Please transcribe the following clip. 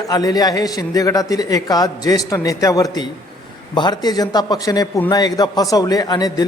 आलेली आहे. शिंदे गटातील एका ज्येष्ठ नेत्यावरती भारतीय जनता पक्षाने पुन्हा एकदा फसवले आणि दिले.